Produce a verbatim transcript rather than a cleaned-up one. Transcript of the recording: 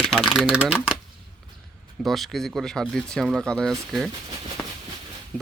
সার দিয়ে নেবেন। দশ কেজি করে সার দিচ্ছি আমরা কাদায় আজকে।